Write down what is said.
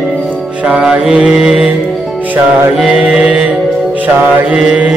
Sai Sai Sai.